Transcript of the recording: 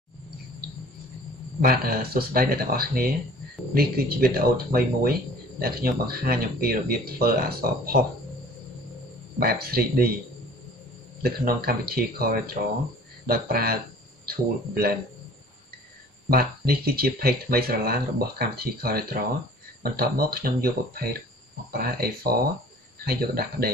បាទសួស្តីអ្នកទាំងអស់គ្នានេះគឺជាវីដេអូថ្មីមួយដែលខ្ញុំបង្ហាញអំពីរបៀបធ្វើអក្សរផុសបែប 3D នៅក្នុងកម្មវិធី CorelDRAW ដោយប្រើ tool Blend។ បាទនេះគឺជា page ថ្មីស្រឡាងរបស់កម្មវិធី CorelDRAW។ បន្ទាប់មកខ្ញុំយកប្រភេទមកប្រើ A4 ហើយយកក្រដាសផ្ដេក។